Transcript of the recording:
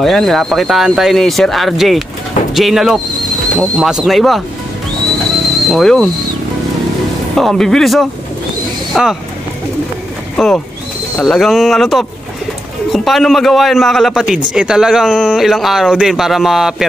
Ayan, pinapakitaan tayo ni Sir RJ. J Nalop. Oh, pumasok na iba. Oh, yun. Oh, ang bibilis oh. Ah. Oh, talagang ano to. Kung paano magawa yan mga kalapatids, eh talagang ilang araw din para ma